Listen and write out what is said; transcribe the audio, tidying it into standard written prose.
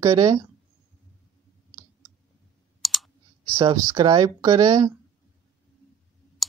करें, सब्सक्राइब करें।